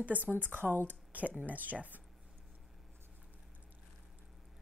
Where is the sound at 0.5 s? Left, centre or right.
Right.